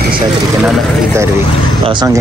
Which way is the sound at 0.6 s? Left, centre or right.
Centre.